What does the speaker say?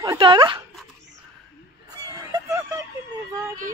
उतारो।